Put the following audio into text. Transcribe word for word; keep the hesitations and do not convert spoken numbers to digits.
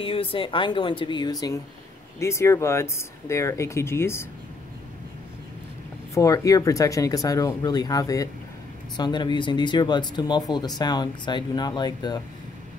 Using, I'm going to be using these earbuds, they're A K Gs, for ear protection because I don't really have it. So I'm gonna be using these earbuds to muffle the sound because I do not like the